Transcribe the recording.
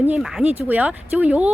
많이 주고요. 지금 요